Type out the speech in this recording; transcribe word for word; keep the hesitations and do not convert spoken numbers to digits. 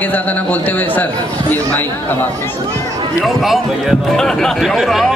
जाताना बोलते हुए सर, ये माइक अब आपके। राम राम.